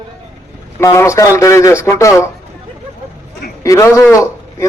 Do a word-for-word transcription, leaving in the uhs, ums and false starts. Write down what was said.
నా నమస్కారాలు తెలియజేసుకుంటూ, ఈరోజు.